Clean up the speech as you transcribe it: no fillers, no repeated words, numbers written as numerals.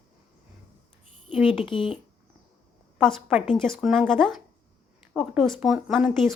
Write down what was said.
వీటికి పసుపు పట్టించేసుకున్నాం కదా, ఒక 2 స్పూన్ మనం.